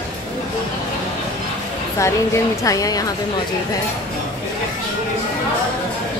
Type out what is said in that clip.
सारी इंडियन मिठाइयाँ यहाँ पे मौजूद हैं।